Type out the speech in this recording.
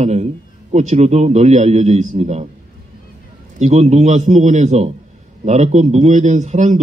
꽃으로도 널리 알려져 있습니다. 이곳 무궁화 수목원에서 나라꽃 무궁화에 대한 사랑도.